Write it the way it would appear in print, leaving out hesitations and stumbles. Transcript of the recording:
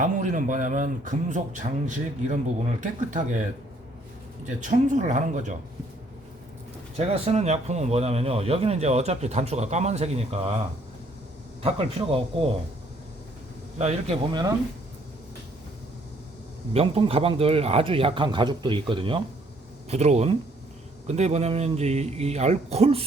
마무리는 뭐냐면 금속 장식 이런 부분을 깨끗하게 이제 청소를 하는 거죠. 제가 쓰는 약품은 뭐냐면요. 여기는 이제 어차피 단추가 까만색이니까 닦을 필요가 없고, 자, 이렇게 보면은 명품 가방들 아주 약한 가죽들이 있거든요. 부드러운. 근데 뭐냐면 이제 이 알콜.